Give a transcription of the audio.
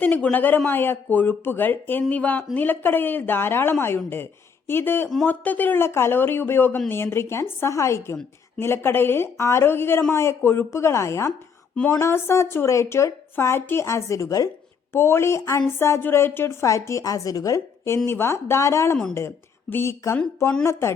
ഗുണകരമായ കൊഴുപ്പുകൾ എന്നിവ നിലക്കടലയിൽ ധാരാളമായുണ്ട്. ഇത് മൊത്തത്തിലുള്ള കലോറി ഉപയോഗം നിയന്ത്രിക്കാൻ സഹായിക്കും. നിലക്കടലയിൽ ആരോഗ്യകരമായ കൊഴുപ്പുകളായ മോണോസാച്ചുറേറ്റഡ് ഫാറ്റി ആസിഡുകൾ, poly unsaturated fatty ആസിഡുകൾ എന്നിവ ധാരാളമുണ്ട്. വീക്കം, പൊണ്ണത്തടി.